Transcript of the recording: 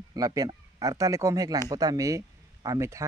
Lapen arta le komhek lang putame amethang.